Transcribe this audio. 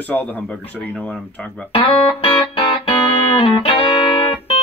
All the humbuckers so you know what I'm talking about.